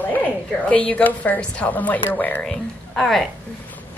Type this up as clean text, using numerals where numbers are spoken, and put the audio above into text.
Girl. Okay, you go first. Tell them what you're wearing. All right.